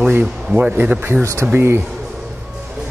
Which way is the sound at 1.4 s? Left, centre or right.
Right.